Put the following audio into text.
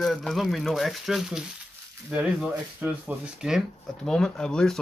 There's not gonna be no extras because there is no extras for this game at the moment, I believe. So.